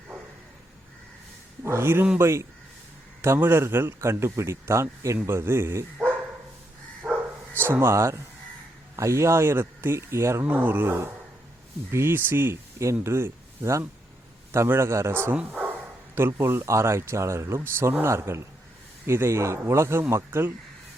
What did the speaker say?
இரும்பை தமிழர்கள் கண்டுபிடித்தான் என்பது சுமார் 5200 BC என்று தான் தமிழக அரசும் தொல்பொருள் ஆராய்ச்சியாளர்களும் சொன்னார்கள். இதை உலக மக்கள்.